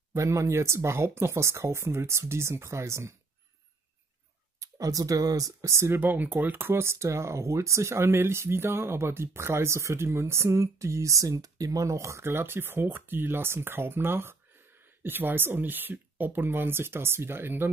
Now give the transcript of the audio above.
Wenn man jetzt überhaupt noch was kaufen will zu diesen Preisen. Also der Silber- und Goldkurs, der erholt sich allmählich wieder, aber die Preise für die Münzen, die sind immer noch relativ hoch, die lassen kaum nach. Ich weiß auch nicht, ob und wann sich das wieder ändern.